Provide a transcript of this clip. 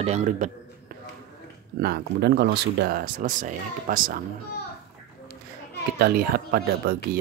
Ada yang ribet. Nah, kemudian kalau sudah selesai dipasang, kita lihat pada bagian.